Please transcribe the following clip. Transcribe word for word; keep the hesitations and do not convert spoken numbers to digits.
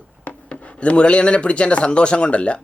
ഇത് മുരളിയണ്ണനെ പിടിച്ചതിന്റെ സന്തോഷം കൊണ്ടല്ല.